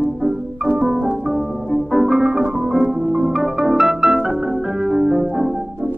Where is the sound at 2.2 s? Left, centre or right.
Centre.